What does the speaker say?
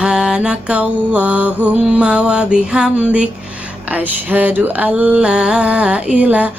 Subhanakallahumma wa bihamdik, asyhadu alla ilaha.